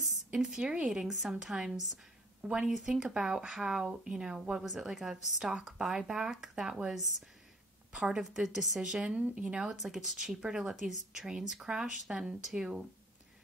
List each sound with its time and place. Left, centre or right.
0.3 s speech: right
5.1 s speech: centre
7.9 s a woman's voice: right
8.3 s speech: centre
9.3 s speech: right